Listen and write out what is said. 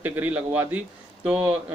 टिकरी लगवा दी। तो।